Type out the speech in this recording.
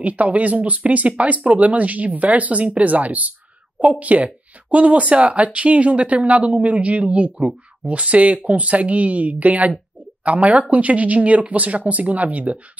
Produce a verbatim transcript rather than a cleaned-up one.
E talvez um dos principais problemas de diversos empresários. Qual que é? Quando você atinge um determinado número de lucro, você consegue ganhar a maior quantia de dinheiro que você já conseguiu na vida.